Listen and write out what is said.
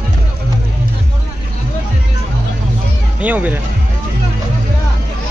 અહીંયા ઊભી રહે.